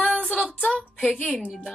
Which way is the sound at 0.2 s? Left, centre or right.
Centre.